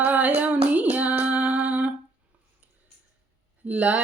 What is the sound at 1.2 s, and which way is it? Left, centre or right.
Female singing, right.